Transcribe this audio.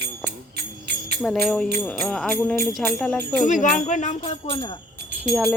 মানে ওই আগুনের ঝালটা লাগবে, ওই জন্য। তুমি গান করে নাম খারাপ করো না। শিয়ালে।